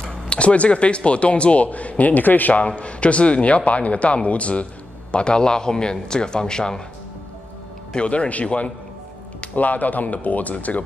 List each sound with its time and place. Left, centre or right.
0.1 s a man's voice: left
2.6 s a man's voice: left
7.9 s a man's voice: left